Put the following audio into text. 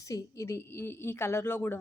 ఇది ఈ కలర్లో కూడా.